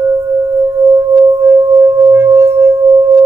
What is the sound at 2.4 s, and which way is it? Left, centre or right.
Singing bowl, right.